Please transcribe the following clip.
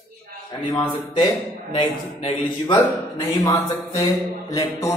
नहीं मान सकते, नेग्लिजिबल नहीं मान सकते। इलेक्ट्रॉन।